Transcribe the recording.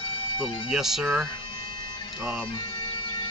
Little yes sir.